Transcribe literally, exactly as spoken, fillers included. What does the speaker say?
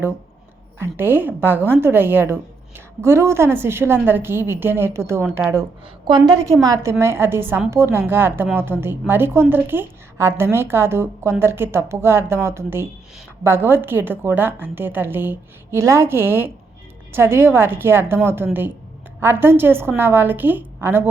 అంటే భగవంతుడయ్యాడు. గురువు తన శిష్యులందరికీ విద్య నేర్పుతూ ఉంటాడు. కొందరికి మాత్రమే అది సంపూర్ణంగా అర్థమవుతుంది, మరికొందరికి అర్థమే కాదు, కొందరికి తప్పుగా అర్థమవుతుంది. భగవద్గీత కూడా అంతే తల్లి. ఇలాగే చదివే వారికి అర్థమవుతుంది, అర్థం చేసుకున్న వాళ్ళకి అనుభవం.